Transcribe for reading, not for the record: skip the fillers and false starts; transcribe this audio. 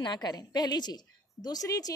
ना करें, पहली चीज़। दूसरी चीज़।